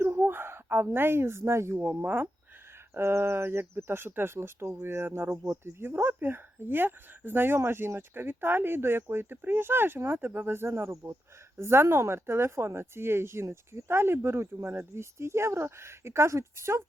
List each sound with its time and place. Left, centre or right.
0.0 s a sound: right
1.9 s speech: right
2.9 s speech: right